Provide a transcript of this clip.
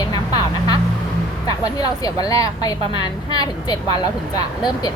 ยงน้ำเปล่านะคะ จากวันที่เราเสียบวันแรกไปประมาณ 5-7 วันเราถึงจะเริ่มเปลี่ยน